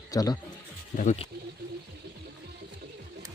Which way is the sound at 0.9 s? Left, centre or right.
Left.